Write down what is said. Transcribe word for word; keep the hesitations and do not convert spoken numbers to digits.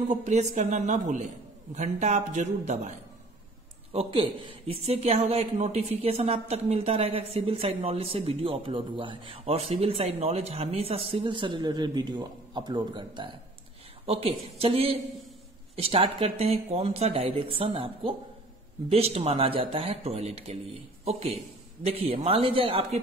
को प्रेस करना ना भूलें, घंटा आप जरूर दबाएं। ओके, इससे क्या होगा, एक नोटिफिकेशन आप तक मिलता रहेगा कि civil site knowledge से वीडियो अपलोड हुआ है, और civil site knowledge हमेशा सिविल से related video upload करता है। ओके, चलिए स्टार्ट करते हैं कौन सा डायरेक्शन आपको बेस्ट माना जाता है टॉयलेट के लिए। ओके, देखिए, मान लीजिए आपके।